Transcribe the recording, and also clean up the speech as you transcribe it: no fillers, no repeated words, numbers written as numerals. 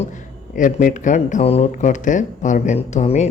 Admit card download করতে পারবেন। তো আমি